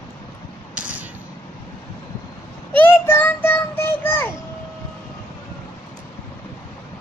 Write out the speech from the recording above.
એ દોમ દોમ થઈ ગઈ.